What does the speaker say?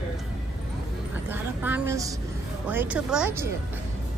I gotta find this way to budget.